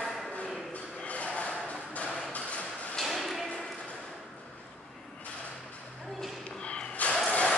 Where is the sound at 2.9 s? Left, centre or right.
Centre.